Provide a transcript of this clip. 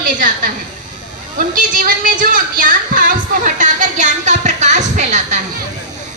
ले जाता है। उनके जीवन में जो अज्ञान था उसको हटाकर ज्ञान का प्रकाश फैलाता है।